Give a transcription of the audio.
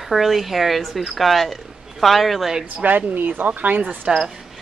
Curly hairs, we've got fire legs, red knees, all kinds of stuff.